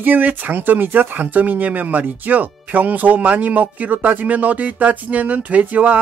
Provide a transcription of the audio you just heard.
이게 왜 장점이자 단점이냐면 말이죠. 평소 많이 먹기로 따지면 어딜 따지냐는 돼지와.